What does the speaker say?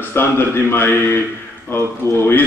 Standardima i o